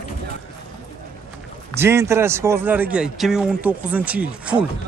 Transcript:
Gentra ishqibozlariga 2019-yil full.